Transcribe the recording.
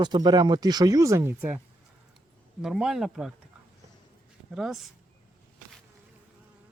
Просто беремо ті, що юзані, це нормальна практика. Раз.